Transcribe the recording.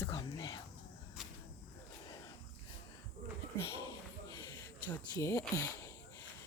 수가 없네요. 네, 저 뒤에.